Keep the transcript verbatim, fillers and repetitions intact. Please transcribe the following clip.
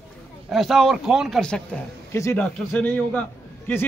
ऐसा और कौन कर सकता है? किसी डॉक्टर से नहीं होगा, किसी।